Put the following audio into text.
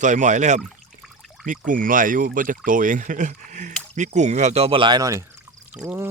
สอยหมอยเลยครับ มีกุ้งหน่อยอยู่บ่จักโตเอง มีกุ้งอยู่ครับแต่ว่าบ่หลายเนาะนี่ โอ้